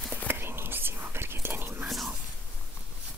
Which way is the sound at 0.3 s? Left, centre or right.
Right.